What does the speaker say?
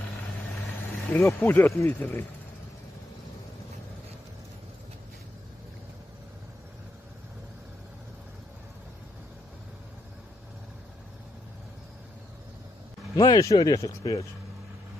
И на путь отметенный. На еще орешек спрячь.